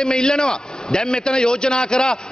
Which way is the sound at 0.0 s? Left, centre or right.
Left.